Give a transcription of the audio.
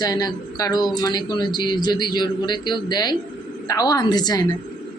চায় না কারো, মানে কোনো জিনিস যদি জোর করে কেউ দেয় তাও আনতে চায় না।